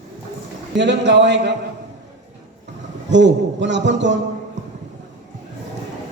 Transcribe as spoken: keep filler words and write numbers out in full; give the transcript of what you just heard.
Helen गाव आहे का? हो, पण आपण कोण?